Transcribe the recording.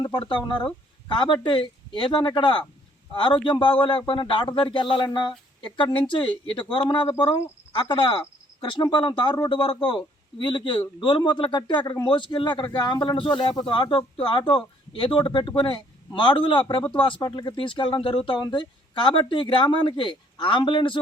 పడుతూ ఉన్నారు. కాబట్టి ఏదైనా ఇక్కడ ఆరోగ్యం బాగోలేకపోయినా డాక్టర్ దగ్గరికి వెళ్ళాలన్నా ఇక్కడి నుంచి ఇటు కూర్మనాథపురం, అక్కడ కృష్ణంపాలెం తారు రోడ్డు వరకు వీళ్ళకి డోలుమూతలు కట్టి అక్కడికి మోసుకెళ్ళి అక్కడికి అంబులెన్స్ లేకపోతే ఆటో ఏదో ఒకటి పెట్టుకుని మాడుగుల ప్రభుత్వ హాస్పిటల్కి తీసుకెళ్ళడం జరుగుతూ ఉంది. కాబట్టి ఈ గ్రామానికి అంబులెన్స్.